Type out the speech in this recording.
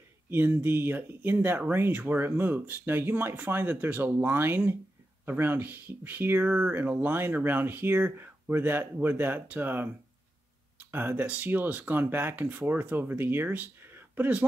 in that range where it moves. Now you might find that there's a line around here and a line around here where that seal has gone back and forth over the years. But as